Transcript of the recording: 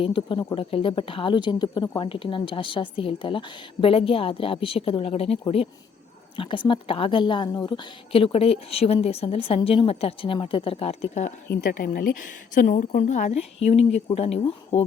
ಜೇನುತುಪ್ಪನೂ ಕೂಡ ಕೇಳಿದೆ. ಬಟ್ ಹಾಲು ಜೇನುತುಪ್ಪನೂ ಕ್ವಾಂಟಿಟಿ ನಾನು ಜಾಸ್ತಿ ಜಾಸ್ತಿ ಹೇಳ್ತಾಯಿಲ್ಲ. ಬೆಳಗ್ಗೆ ಆದರೆ ಅಭಿಷೇಕದೊಳಗಡೆ ಕೊಡಿ. ಅಕಸ್ಮಾತ್ ಆಗಲ್ಲ ಅನ್ನೋರು ಕೆಲವು ಕಡೆ ಶಿವನ ದೇವಸ್ಥಾನದಲ್ಲಿ ಸಂಜೆನೂ ಮತ್ತೆ ಅರ್ಚನೆ ಮಾಡ್ತಿರ್ತಾರೆ ಕಾರ್ತಿಕ ಇಂಥ ಟೈಮ್ನಲ್ಲಿ. ಸೊ ನೋಡಿಕೊಂಡು ಆದರೆ ಈವ್ನಿಂಗ್ಗೆ ಕೂಡ ನೀವು ಹೋಗಿ.